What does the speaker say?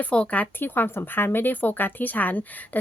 โฟกัสที่ความสัมพันธ์ไม่ได้โฟกัสที่ฉันแต่